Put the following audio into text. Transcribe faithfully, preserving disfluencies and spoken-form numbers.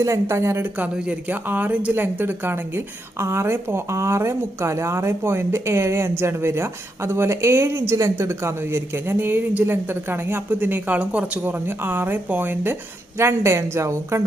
ലെങ്ത്താണ് ഞാൻ എടുക്കാമെന്ന് വിചാരിക്കുക. ആറ് ഇഞ്ച് ലെങ്ത് എടുക്കുകയാണെങ്കിൽ ആറ് പോ ആറ് മുക്കാൽ, ആറ് പോയിന്റ് ഏഴ് അഞ്ചാണ് വരിക. അതുപോലെ ഏഴ് ഇഞ്ച് ലെങ്ത് എടുക്കാമെന്ന് വിചാരിക്കുക. ഞാൻ ഏഴ് ഇഞ്ച് ലെങ്ത് എടുക്കുകയാണെങ്കിൽ അപ്പോൾ ഇതിനേക്കാളും കുറച്ച് കുറഞ്ഞ് ആറ് പോയിന്റ് രണ്ട് അഞ്ചാവും, കണ്ടോ?